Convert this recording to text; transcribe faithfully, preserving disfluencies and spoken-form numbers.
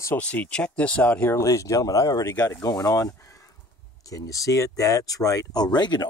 So see, check this out here, ladies and gentlemen. I already got it going on. Can you see it? That's right, oregano.